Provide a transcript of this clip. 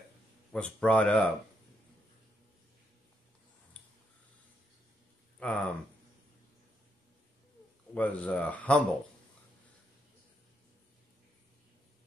Was brought up was humble.